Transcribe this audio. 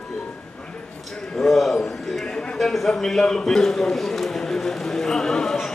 Sir మిల్లర్లు.